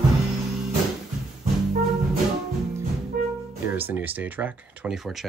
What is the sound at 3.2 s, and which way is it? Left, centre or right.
Music, right.